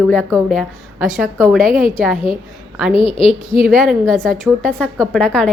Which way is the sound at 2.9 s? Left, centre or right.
Left.